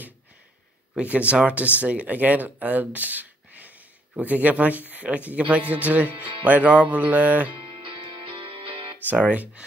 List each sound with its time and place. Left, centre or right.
1.0 s speech: right
5.7 s music: right
9.2 s speech: right